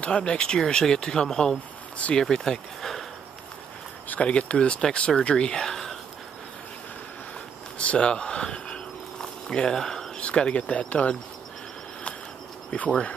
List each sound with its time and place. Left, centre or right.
0.0 s speech: centre
4.1 s speech: centre
7.8 s speech: left
9.2 s a sound: centre
10.2 s speech: centre
12.7 s speech: left